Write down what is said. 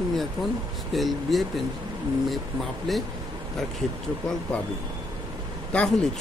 তুমি এখন স্কেল দিয়ে মাপলে তার ক্ষেত্রফল পাবে। তাহলে।